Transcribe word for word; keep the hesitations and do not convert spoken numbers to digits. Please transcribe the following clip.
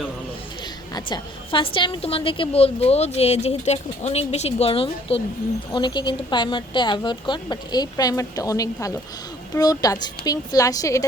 আচ্ছা, ফার্স্টে আমি তোমাদেরকে বলবো যে যেহেতু এখন অনেক বেশি গরম, তো অনেকে কিন্তু প্রাইমারটা অ্যাভয়েড করেন, বাট এই প্রাইমারটা অনেক ভালো। Pro touch pink ফ্ল্যাশের এটা।